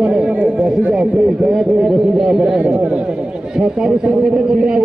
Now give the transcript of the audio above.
ବସିଯାଅ please, ଦୟାକରି ବସିଯାଅ। ଆପଣମାନେ ଛତାରୁ ସେପଟେ ଛିଡ଼ା।